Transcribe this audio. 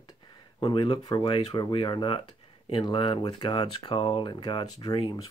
When we look for ways where we are not in line with God's call and God's dreams.